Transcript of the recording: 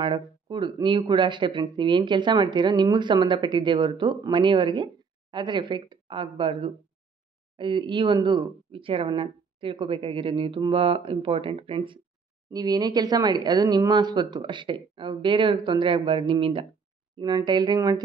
ಮಾಡೋಕ್ಕೆ ಕೂಡು. ನೀವು ಕೂಡ ಅಷ್ಟೇ ಫ್ರೆಂಡ್ಸ್, ನೀವೇನು ಕೆಲಸ ಮಾಡ್ತೀರೋ ನಿಮಗೆ ಸಂಬಂಧಪಟ್ಟಿದ್ದೇ ಹೊರತು ಮನೆಯವರಿಗೆ ಅದರ ಎಫೆಕ್ಟ್ ಆಗಬಾರ್ದು. ಈ ಒಂದು ವಿಚಾರವನ್ನು ತಿಳ್ಕೊಬೇಕಾಗಿರೋದು ನೀವು ತುಂಬ ಇಂಪಾರ್ಟೆಂಟ್ ಫ್ರೆಂಡ್ಸ್. ನೀವೇನೇ ಕೆಲಸ ಮಾಡಿ ಅದು ನಿಮ್ಮ ಸ್ವತ್ತು ಅಷ್ಟೇ, ಬೇರೆಯವ್ರಿಗೆ ತೊಂದರೆ ಆಗಬಾರ್ದು ನಿಮ್ಮಿಂದ. ಈಗ ನಾನು ಟೈಲರಿಂಗ್ ಮಾಡ್ತೀನಿ.